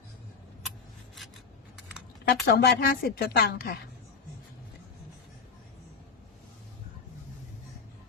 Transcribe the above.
รับ2 บาท 50 สตางค์ค่ะ